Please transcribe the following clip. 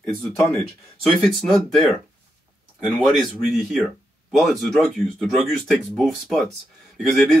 It's the tonnage. So if it's not there, then what is really here? Well, it's the drug use. The drug use takes both spots because it